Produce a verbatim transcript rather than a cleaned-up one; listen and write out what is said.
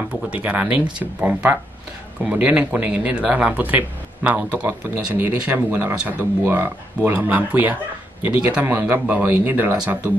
Lampu ketika running si pompa. Kemudian yang kuning ini adalah lampu trip. Nah, untuk outputnya sendiri saya menggunakan satu buah bolam lampu ya. Jadi kita menganggap bahwa ini adalah satu.